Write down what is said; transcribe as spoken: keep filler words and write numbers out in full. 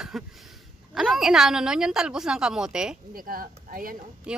Anong inaano nun? Yung talbos ng kamote? Hindi ka, ayan oh.